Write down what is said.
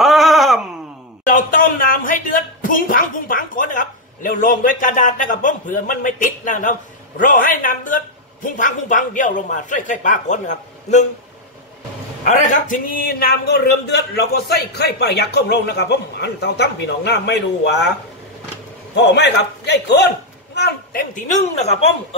เราต้มน้ำให้เดือดพุงพังพุงพังก่อนนะครับแล้วลงด้วยกระดาษนะครับผมเผื่อมันไม่ติดนะครับรอให้น้ำเดือดพุงพังพุงพังเดี๋ยวลงมาใส่ไข่ปลาก่อนนะครับหนึ่ง เอาละครับทีนี้น้ำก็เริ่มเดือดเราก็ใส่ไข่ปลายักษ์ของเรานะครับผมอันเท่าทำพี่น้องน้ำไม่รู้ว่า พอไหมครับใหญ่เกินนั่นเต็มที่หนึ่งนะครับผม